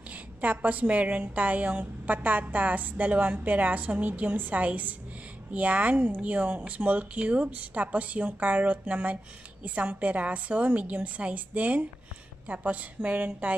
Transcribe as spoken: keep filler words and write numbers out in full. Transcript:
Tapos meron tayong patatas, dalawang piraso, medium size. Yan, yung small cubes. Tapos yung carrot naman, isang piraso, medium size din. Tapos meron tayong